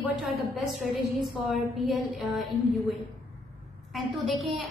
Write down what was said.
What are the best strategies for PL in UAE? And तो देखें,